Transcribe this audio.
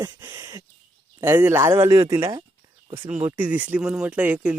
अरे लालवाली होती ना, कसली मोठी दिसली म्हणून म्हटलं एक.